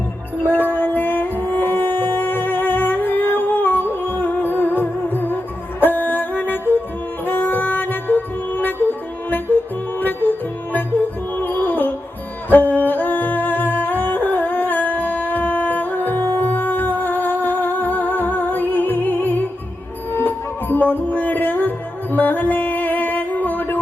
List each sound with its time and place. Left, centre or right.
0.5 s music: left